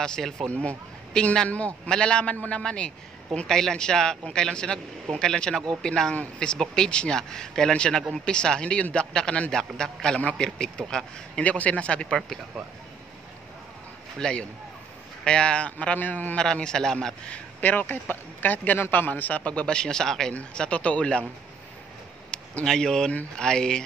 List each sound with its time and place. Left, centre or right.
0.0 s a man's voice: centre
3.4 s a man's voice: centre
11.4 s a man's voice: left
14.1 s a man's voice: centre; by 16.3 s left
16.6 s speech: centre
17.3 s a man's voice: left; by 20.3 s centre
20.5 s a man's voice: left
22.3 s a sound: centre
22.7 s speech: centre